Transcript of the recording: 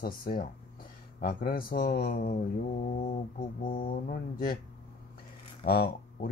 썼어요. 그래서 요 부분은 이제 우리.